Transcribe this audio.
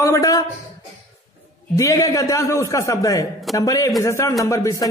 होगा बेटा? दिए गए गद्यांश में उसका शब्द है। नंबर 1 विशेषण, नंबर बी।